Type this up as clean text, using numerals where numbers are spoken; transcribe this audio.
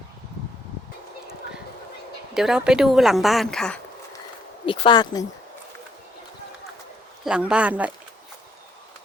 เดี๋ยวเราไปดูหลังบ้านค่ะ อีกฟากหนึ่ง หลังบ้านไว้